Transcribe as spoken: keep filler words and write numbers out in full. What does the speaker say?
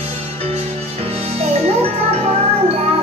They looked upon that.